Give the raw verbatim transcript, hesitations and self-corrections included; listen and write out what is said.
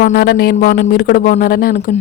బాగున్నారా? నేను బాగున్నాను, మీరు కూడా బాగున్నారని అనుకుంటున్నాను.